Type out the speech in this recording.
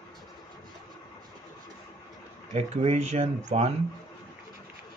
Equation 1.